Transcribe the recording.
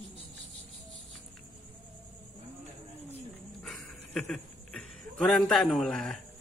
Kok entek no lah.